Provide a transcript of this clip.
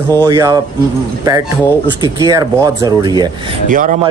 हो या पेट हो, उसकी केयर बहुत ज़रूरी है। यार हमारी।